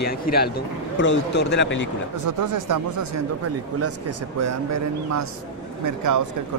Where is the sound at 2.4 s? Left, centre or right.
Right.